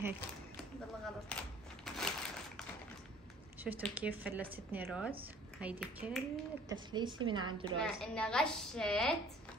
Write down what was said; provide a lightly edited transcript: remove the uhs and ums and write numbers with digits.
هيك. بالغلط. شفتوا كيف فلستني روز؟ هيدي كل التفليسي من عند روز. مع انها غشت.